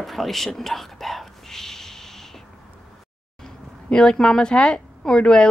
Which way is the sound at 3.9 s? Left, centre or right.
Centre.